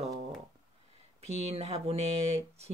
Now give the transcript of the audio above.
빈 화분에.